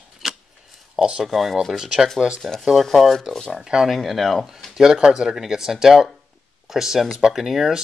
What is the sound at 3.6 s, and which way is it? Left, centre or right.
Speech, centre.